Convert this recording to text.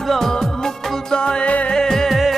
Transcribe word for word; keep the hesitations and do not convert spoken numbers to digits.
मुकदा ए।